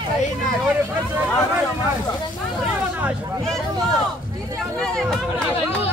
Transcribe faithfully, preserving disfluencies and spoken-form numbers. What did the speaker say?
Arriba, Nash.